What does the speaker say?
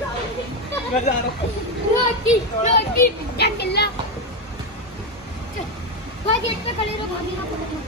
मैं जा रहा हूँ। रोटी रोटी जंगला। भाई गेट पे खड़े रहो, भाभी।